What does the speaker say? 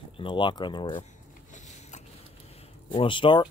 and the locker on the rear. We're going to start.